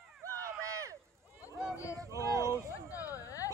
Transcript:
What the heck?